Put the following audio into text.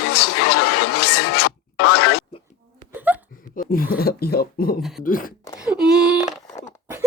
Yapmam. Dur.